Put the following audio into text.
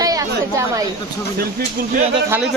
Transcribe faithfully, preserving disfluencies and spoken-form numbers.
আছে জামাই। সেলফি কুলফি খালি।